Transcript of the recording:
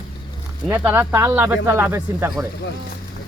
নেতারা তার লাভেরটা লাভের চিন্তা করে।